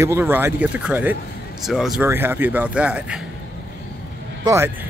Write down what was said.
Able to ride to get the credit, so I was very happy about that. But